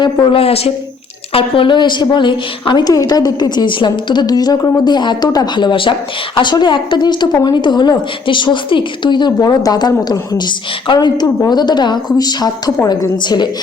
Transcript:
প্রলয় আসে আর প্রলয় এসে বলে, আমি তো এটা দেখতে চেয়েছিলাম তোদের দুজনের মধ্যে এতটা ভালোবাসা। আসলে একটা জিনিস তো প্রমাণিত হলো যে স্বস্তিক, তুই তোর বড় দাদার মতন হচ্ছিস, কারণ তোর বড় দাদাটা খুবই স্বার্থপর একজন ছেলে।